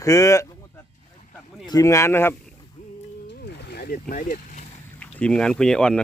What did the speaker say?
คือ ทีมงานนะครับ หมายเด็ดหมายเด็ด ทีมงานผู้ใหญ่อ่อนนะ